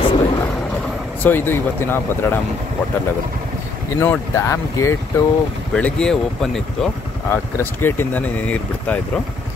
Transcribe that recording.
So ಇದು ಇವತ್ತಿನ Bhadra dam water level. ಇನ್ನು ಡ್ಯಾಮ್ ಗೇಟು ಬೆಳಗ್ಗೆ ಓಪನ್ ಇತ್ತು, ಆ ಕ್ರೆಸ್ಟ್ ಗೇಟಿಂದನೇ ನೀರು ಬಿಡ್ತಾಯಿದ್ರು.